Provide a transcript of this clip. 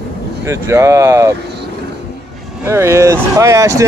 Good job. There he is. Hi, Ashton.